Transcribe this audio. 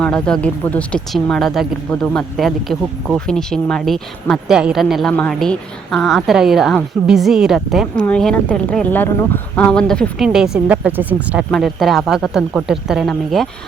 ಮಾಡೋದಾಗಿರ್ಬೋದು, ಸ್ಟಿಚಿಂಗ್ ಮಾಡೋದಾಗಿರ್ಬೋದು, ಮತ್ತು ಅದಕ್ಕೆ ಹುಕ್ಕು ಫಿನಿಶಿಂಗ್ ಮಾಡಿ, ಮತ್ತು ಐರನ್ ಎಲ್ಲ ಮಾಡಿ, ಆ ಥರ ಬ್ಯುಸಿ ಇರುತ್ತೆ. ಏನಂತ ಹೇಳಿದ್ರೆ, ಎಲ್ಲರೂ ಒಂದು 15 ಡೇಸಿಂದ ಪರ್ಚೇಸಿಂಗ್ ಸ್ಟಾರ್ಟ್ ಮಾಡಿರ್ತಾರೆ. ಆವಾಗ ತಂದು ಕೊಟ್ಟಿರ್ತಾರೆ ನಮಗೆ.